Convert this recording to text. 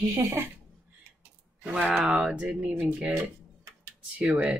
Wow, didn't even get to it.